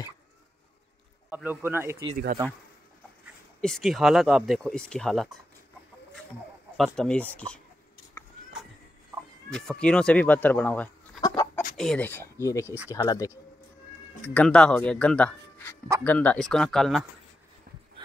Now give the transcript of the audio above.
आप लोगों को ना एक चीज़ दिखाता हूँ, इसकी हालत आप देखो, इसकी हालत बदतमीज़ की, ये फ़कीरों से भी बदतर बना हुआ है। ये देखें, ये देखें, इसकी हालत देखें, गंदा हो गया, गंदा गंदा। इसको ना कल ना।